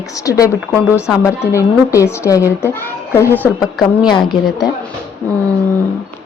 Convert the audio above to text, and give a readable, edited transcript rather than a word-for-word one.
Next day ಬಿಟ್ಕೊಂಡು ಸಾಂಬಾರು ತಿಂದರೆ ಇನ್ನೂ ಟೇಸ್ಟಿಯಾಗಿರುತ್ತೆ, ಕಹಿ ಸ್ವಲ್ಪ ಕಮ್ಮಿ ಆಗಿರುತ್ತೆ.